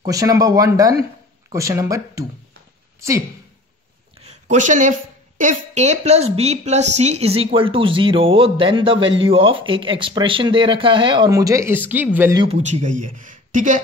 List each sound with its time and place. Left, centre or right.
0.0 s speech: centre
4.2 s a sound: right
5.4 s speech: right; by 12.4 s centre
12.4 s speech: right